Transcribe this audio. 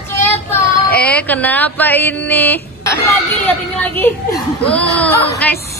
Kenapa ini? Lagi, lihat ini lagi. Guys.